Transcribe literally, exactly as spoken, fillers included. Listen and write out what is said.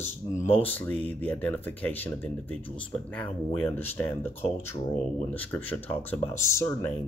Mostly the identification of individuals, but now when we understand the cultural, when the scripture talks about surname.